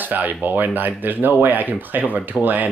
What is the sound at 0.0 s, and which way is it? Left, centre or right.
Speech, right.